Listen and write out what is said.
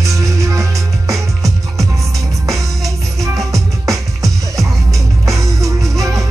At least that's what they say. But I think I'm gonna make.